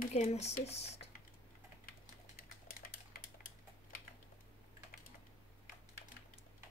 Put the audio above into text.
Game assist.